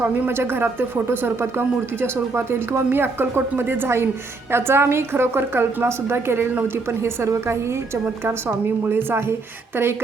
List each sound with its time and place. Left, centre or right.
0.0 s a woman's voice: right
6.8 s a woman's voice: right
8.2 s a woman's voice: right